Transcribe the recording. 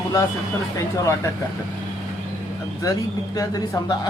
मुलं असेल तरच त्यांच्यावर अटॅक करतात. जरी बिबट्या जरी समजा.